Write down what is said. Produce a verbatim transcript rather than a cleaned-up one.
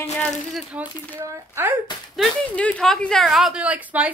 And yeah, this is the Takis they are. I, there's these new Takis that are out. They're like spicy.